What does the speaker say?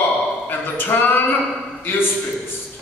And the term is fixed.